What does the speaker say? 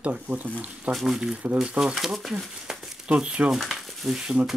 Так, вот она. Так выглядит, когда достала из коробки. Тут все защищено.